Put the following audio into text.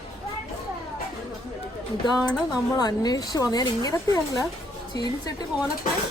ഇതാണ് നമ്മൾ അന്വേഷിച്ച് വന്നത്. ഞാൻ ഇങ്ങനത്തെ അല്ല, ചീനിച്ചട്ടി പോലത്തെ.